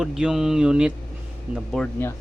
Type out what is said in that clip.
Yung unit na board niya.